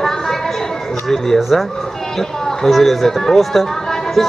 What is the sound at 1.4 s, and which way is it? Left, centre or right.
Speech, centre.